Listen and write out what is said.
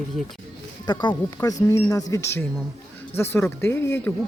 Така губка змінна з віджимом. За 49.